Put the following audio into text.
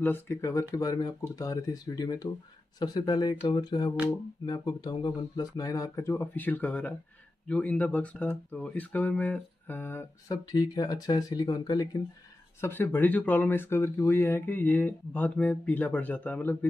Plus के cover के बारे में आपको बता रहे थे इस वीडियो में। तो सबसे पहले कवर जो है वो मैं आपको बताऊंगा OnePlus 9R का जो ऑफिशियल कवर है, जो in the box था। तो इस कवर में सब ठीक है, अच्छा है सिलिकॉन का, लेकिन सबसे बड़ी जो प्रॉब्लम है इस कवर की वो ये है कि ये बाद में पीला पड़ जाता है, मतलब।